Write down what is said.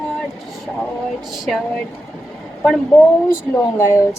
Shirt, shirt પણ બહુ જ લોંગ આવ્યો.